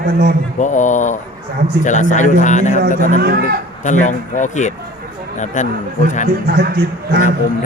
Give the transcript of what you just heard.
ผอฉลาดสายโยธานะครับ แล้วก็ท่านรองผอเขต นะครับท่านโพชัน คุณาพรม